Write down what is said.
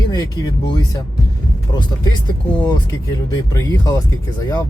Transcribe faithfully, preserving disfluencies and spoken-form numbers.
Які відбулися, про статистику, скільки людей приїхало, скільки заяв.